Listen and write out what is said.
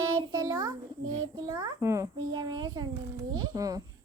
నేతిలో బియ్యం వేసి వండింది.